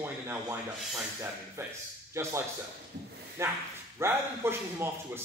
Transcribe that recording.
Going to now wind up to try and stab me in the face, just like so. Now, rather than pushing him off to a